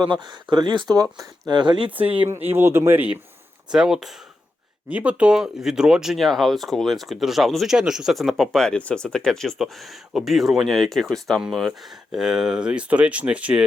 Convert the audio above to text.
Королівство Галіції і Володимирії. Це от нібито відродження Галицько-Волинської держави. Ну, звичайно, що все це на папері, це все таке чисто обігрування якихось там історичних чи